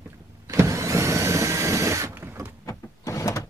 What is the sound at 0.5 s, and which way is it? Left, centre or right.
Vacuum cleaner, right.